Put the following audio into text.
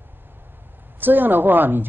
这样的话，你。